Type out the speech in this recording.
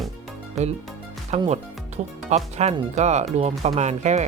โดยทั้งหมดทุกออปชันก็รวมประมาณแค่